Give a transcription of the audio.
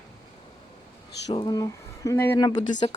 Що воно? Наверно, буду закривати.